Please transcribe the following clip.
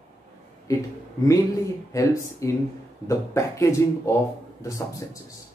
It mainly helps in the packaging of the substances.